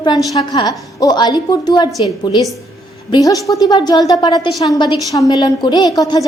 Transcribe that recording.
প্রাণ শাখা ও Alipurduar jail police. বৃহস্পতিবার জলদাপাড়াতে সাংবাদিক সম্মেলন করে একথা।